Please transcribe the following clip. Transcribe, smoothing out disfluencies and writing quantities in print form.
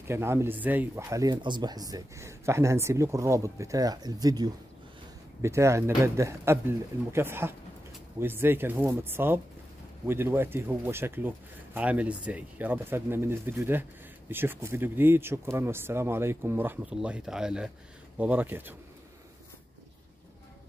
كان عامل إزاي وحاليا أصبح إزاي. فإحنا هنسيب لكم الرابط بتاع الفيديو بتاع النبات ده قبل المكافحة وازاي كان هو متصاب ودلوقتي هو شكله عامل إزاي. يا رب افدنا من الفيديو ده، نشوفكم في فيديو جديد. شكرا والسلام عليكم ورحمة الله تعالى وبركاته.